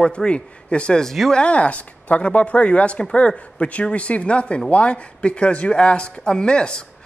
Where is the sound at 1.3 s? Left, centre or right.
Left.